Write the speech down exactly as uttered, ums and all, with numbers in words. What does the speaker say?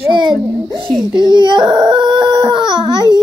Shots on you. She did. Yeah.